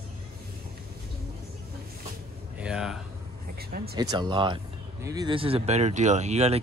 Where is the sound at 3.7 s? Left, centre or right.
Right.